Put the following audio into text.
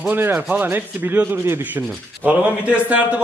Aboneler falan hepsi biliyordur diye düşündüm. Arabanın vites tertibi.